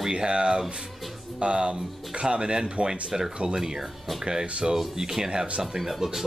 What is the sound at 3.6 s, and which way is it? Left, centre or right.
Speech, centre.